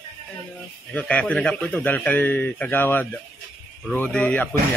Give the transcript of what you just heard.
Ano, Kaya tinanggap ko ito dahil kay Kagawad Rudy Acuña.